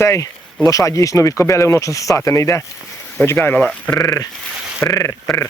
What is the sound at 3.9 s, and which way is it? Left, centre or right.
Speech, left.